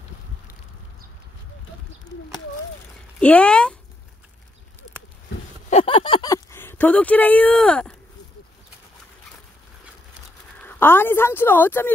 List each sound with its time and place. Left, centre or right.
3.2 s speech: centre
5.7 s speech: left; by 7.9 s centre
10.6 s a woman's voice: centre